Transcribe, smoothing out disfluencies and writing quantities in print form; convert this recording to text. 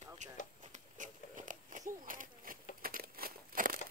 Okay.